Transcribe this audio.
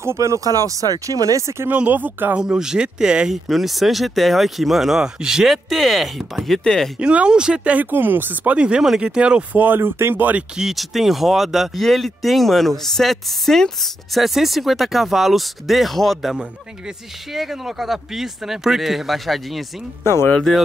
Acompanhando o canal certinho, mano, esse aqui é meu novo carro, meu GTR, meu Nissan GTR, olha aqui, mano, ó. GTR, pai, GTR. E não é um GTR comum, vocês podem ver, mano, que tem aerofólio, tem body kit, tem roda, e ele tem, mano, 750 cavalos de roda, mano. Tem que ver se chega no local da pista, né? Porque ele é rebaixadinho assim. Não,